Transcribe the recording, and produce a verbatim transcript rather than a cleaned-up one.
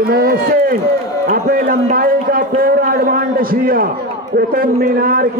मोहसिन अपने लंबाई का पूरा एडवांटेज लिया। कुतुब मीनार की।